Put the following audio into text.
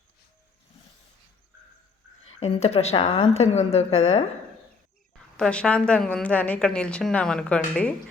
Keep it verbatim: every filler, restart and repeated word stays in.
ఎంత ప్రశాంతంగా ఉందో కదా. ప్రశాంతంగా ఉందని ఇక్కడ నిల్చున్నాం అనుకోండి.